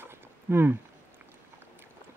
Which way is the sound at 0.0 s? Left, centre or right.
Right.